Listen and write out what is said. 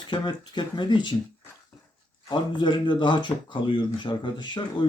Tüketmediği için arm üzerinde daha çok kalıyormuş arkadaşlar. O